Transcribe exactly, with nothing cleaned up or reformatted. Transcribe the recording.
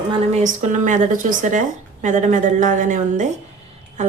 మనం వేసుకున్న మెదడు చూసారా, మెదడు మెదడులాగానే ఉంది.